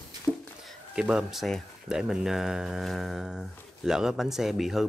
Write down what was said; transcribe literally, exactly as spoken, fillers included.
Cái bơm xe để mình uh, lỡ bánh xe bị hư.